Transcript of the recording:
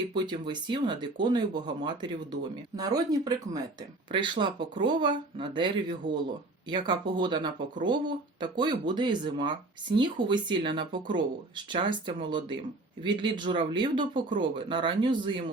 Потім висів над іконою Богоматері в домі. Народні прикмети. Прийшла покрова, на дереві голо. Яка погода на покрову, такою буде і зима. Сніг у весілля на покрову – щастя молодим. Відліт журавлів до покрови на ранню зиму.